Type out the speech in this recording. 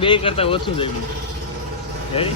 બે કરતા ઓછું જમ્યું. રેડી?